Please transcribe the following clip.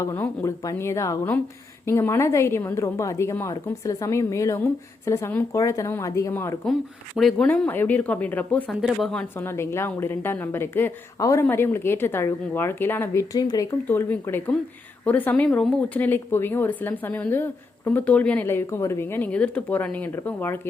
ஆகணும், உங்களுக்கு பண்ணியே தான் ஆகணும். நீங்கள் மனதைரியம் வந்து ரொம்ப அதிகமாக இருக்கும். சில சமயம் மேலோங்கும், சில சமயம் கோழைத்தனமும் அதிகமாக இருக்கும். உங்களுடைய குணம் எப்படி இருக்கும் அப்படின்றப்போ சந்திர பகவான் சொன்னோம் இல்லைங்களா, உங்களுடைய 2ஆம் நம்பருக்கு அவரை மாதிரி உங்களுக்கு ஏற்றத்தாழ்வு உங்கள் வாழ்க்கையில். ஆனால் வெற்றியும் கிடைக்கும், தோல்வியும் கிடைக்கும். ஒரு சமயம் ரொம்ப உச்சநிலைக்கு போவீங்க, ஒரு சில சமயம் வந்து ரொம்ப தோல்வியான நிலைக்கும் வருவீங்க. நீங்கள் எதிர்த்து போராடினீங்கன்றப்ப உங்கள் வாழ்க்கையில்.